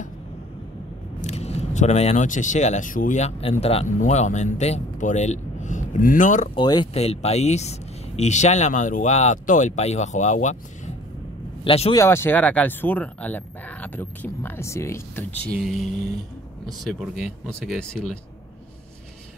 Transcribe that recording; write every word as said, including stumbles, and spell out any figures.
Sobre medianoche llega la lluvia, entra nuevamente por el noroeste del país y ya en la madrugada todo el país bajo agua. La lluvia va a llegar acá al sur. A la... Ah, pero qué mal se ve esto, che. No sé por qué, no sé qué decirles.